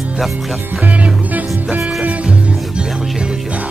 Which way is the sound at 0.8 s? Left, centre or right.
Right.